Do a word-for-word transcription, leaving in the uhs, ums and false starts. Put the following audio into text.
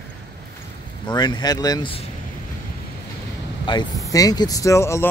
Marin Headlands. I think it's still alone.